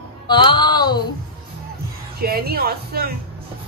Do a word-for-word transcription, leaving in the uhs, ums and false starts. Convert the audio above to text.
Wow. Jenny, awesome.